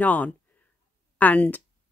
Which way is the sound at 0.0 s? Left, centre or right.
Left.